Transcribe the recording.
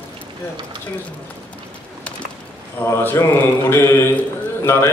예, 최 교수님. 지금 우리나라의